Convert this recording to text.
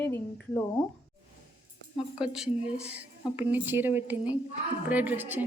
దీంట్లో మొక్క వచ్చింది గైస్. మా పిన్ని చీర పెట్టింది, ఇప్పుడే డ్రెస్ చేంజ్.